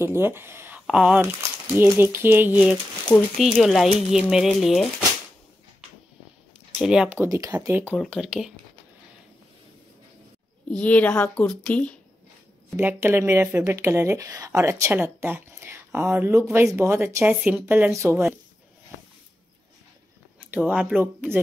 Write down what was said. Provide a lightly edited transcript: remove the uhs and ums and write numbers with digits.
के लिए। और ये देखिए, ये कुर्ती जो लाई ये मेरे लिए, चलिए आपको दिखाते हैं खोल करके। ये रहा कुर्ती, ब्लैक कलर मेरा फेवरेट कलर है और अच्छा लगता है और लुक वाइज बहुत अच्छा है, simple and sober. तो आप लोग।